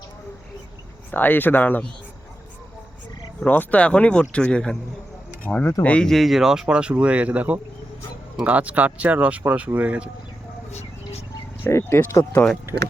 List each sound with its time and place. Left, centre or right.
1.1 s speech: left
3.4 s speech: left
6.1 s speech: centre
11.7 s speech: left
12.7 s speech: right